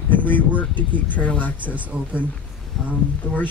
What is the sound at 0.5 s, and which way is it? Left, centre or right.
Speech, right.